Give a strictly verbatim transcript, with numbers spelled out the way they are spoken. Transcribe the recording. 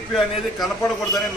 అనేది కనపడకూడదని.